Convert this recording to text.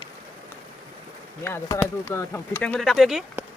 मी जसं काय तू फिश टँकमध्ये टाकूया की.